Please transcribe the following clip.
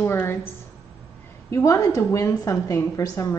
Swords. You wanted to win something for some